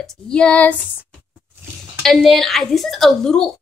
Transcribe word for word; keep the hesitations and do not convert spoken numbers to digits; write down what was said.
Yes. And then I this is a little